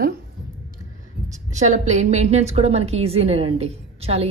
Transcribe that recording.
చాలా plain, maintenance కూడా మనకి ఈజీనేనండి, చాలా.